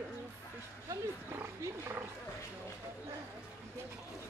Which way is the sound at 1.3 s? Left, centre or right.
Right.